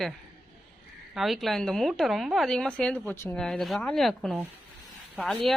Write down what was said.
அவிக்கலாம். இந்த மூட்டை ரொம்ப அதிகமாக சேர்ந்து போச்சுங்க. இதை காலியாக்கணும். காலியே.